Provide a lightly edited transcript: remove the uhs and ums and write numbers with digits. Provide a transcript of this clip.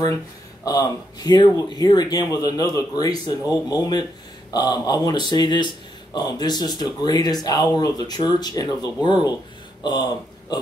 Here again with another Grace and Hope moment. I want to say this. This is the greatest hour of the church and of the world. Of